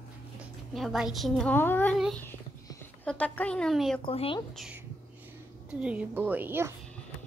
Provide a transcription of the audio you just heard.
Minha bike nova, né? Só tá caindo a meia corrente. Tudo de boa aí, ó.